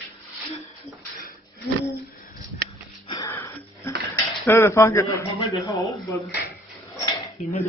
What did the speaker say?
Who the fuck? I made the hole, but he made.